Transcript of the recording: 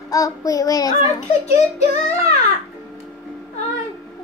Oh, wait a second. How could you do that?